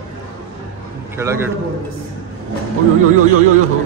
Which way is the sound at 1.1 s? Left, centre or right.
Centre.